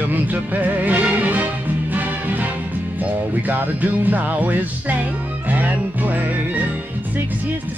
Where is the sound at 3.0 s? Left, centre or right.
Right.